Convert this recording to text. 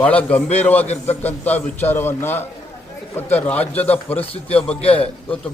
ಬಹಳ ಗಂಭೀರವಾಗಿರ್ತಕ್ಕಂಥ ವಿಚಾರವನ್ನು ಮತ್ತು ರಾಜ್ಯದ ಪರಿಸ್ಥಿತಿಯ ಬಗ್ಗೆ ಇವತ್ತು.